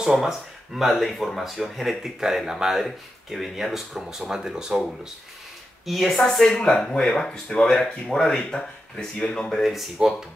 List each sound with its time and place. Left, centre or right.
0.0 s speech: centre
0.7 s speech: centre
5.9 s speech: centre
9.6 s speech: centre